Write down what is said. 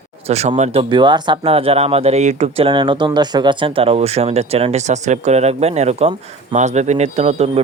তো সম্মানিত ভিউয়ার্স, আপনারা যারা আমাদের এই ইউটিউব চ্যানেলে নতুন দর্শক আছেন, তারা অবশ্যই আমাদের চ্যানেলটি সাবস্ক্রাইব করে রাখবেন এরকম মাসব্যাপী নিত্য নতুন।